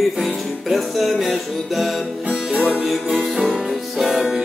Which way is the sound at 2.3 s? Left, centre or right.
Right.